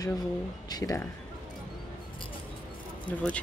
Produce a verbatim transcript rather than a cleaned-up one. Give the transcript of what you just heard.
Já vou tirar. Já vou tirar.